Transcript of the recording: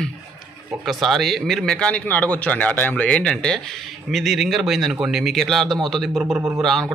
ఒక్కసారి మీరు మెకానిక్ని అడగొచ్చు అండి. ఆ టైంలో ఏంటంటే మీది రింగర్ పోయింది అనుకోండి, మీకు ఎట్లా అర్థమవుతుంది, బుర్ర బుర్ర బుర్ర బుర్ర అనుకుంటే.